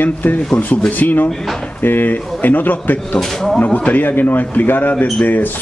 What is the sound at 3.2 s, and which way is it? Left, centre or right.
Speech, centre.